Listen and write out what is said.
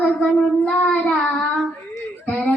కనుల్లారా.